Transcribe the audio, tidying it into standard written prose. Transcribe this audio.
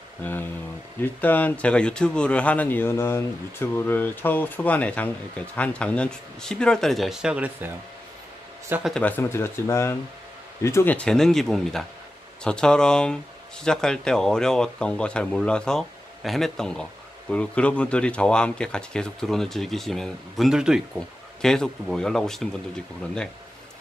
일단 제가 유튜브를 하는 이유는 유튜브를 초반에 그러니까 한 작년 11월 달에 제가 시작을 했어요. 시작할 때 말씀을 드렸지만 일종의 재능 기부입니다. 저처럼 시작할 때 어려웠던 거, 잘 몰라서 헤맸던 거, 그리고 그런 분들이 저와 함께 같이 계속 드론을 즐기시는 분들도 있고 계속 뭐 연락 오시는 분들도 있고 그런데.